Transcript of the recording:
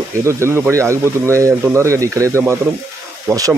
ఏదో జల్లులు పడి ఆగిపోతున్నాయి అంటున్నారు, కానీ ఇక్కడైతే మాత్రం వర్షం.